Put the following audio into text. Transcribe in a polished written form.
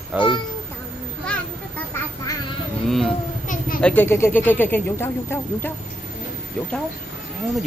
Ừ. Ừ. Ê, cây, vô cháu, vô cháu, vô cháu. Vô cháu. Nó.